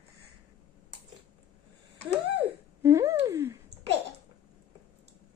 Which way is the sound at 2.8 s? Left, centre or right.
Centre.